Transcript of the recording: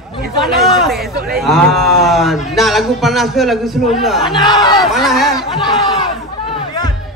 Panas. Ah, nak lagu panas ke lagu slow juga? Panas. Panas ya. Panas.